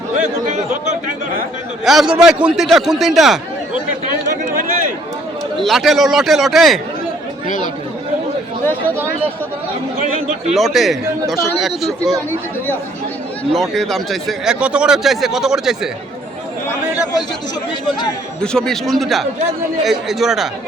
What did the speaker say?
আজগর ভাই, কোন তিনটা, কোন তিনটা? লাটে লটে লটে লটে। দর্শক, 100 লটে দাম চাইছে। কত করে চাইছে, কত করে চাইছে? আমি এটা বলছি 220 বলছি। 220। কোন দুটা? এই জোড়াটা?